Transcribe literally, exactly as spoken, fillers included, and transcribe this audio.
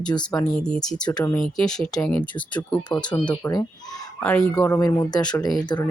Juice বানিয়ে দিয়েছি ছোটো মেয়েকে, সে ট্যাংয়ের জুসটুকু পছন্দ করে। আর এই গরমের মধ্যে আসলে এই ধরনের।